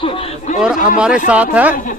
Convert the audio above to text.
और हमारे साथ है।